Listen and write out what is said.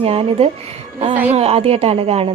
ഞാനിത് ആദ്യമായിട്ടാണ് കാണുന്നത്.